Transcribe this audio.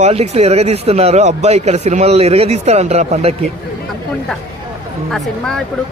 Politics లో ఎరగదీస్తున్నారు అబ్బాయి, ఇక్కడ సినిమాలలో ఎరగదీస్తారంటారా పండక్కి? అనుకుంటా. ఆ సినిమా ఇప్పుడు.